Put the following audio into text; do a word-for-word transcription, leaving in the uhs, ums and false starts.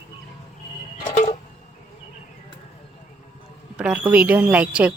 ఇప్పటివరకు వీడియోని లైక్ చేయ.